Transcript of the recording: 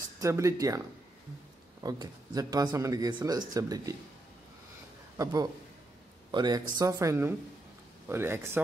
സ്റ്റെബിലിറ്റിയാണ്. Okay, Z ട്രാൻസ്ഫോമിന്റെ കേസിൽ stability. അപ്പോൾ ഒരു എക്സ് ഓഫ് എന്നും ഒരു എക്സ്.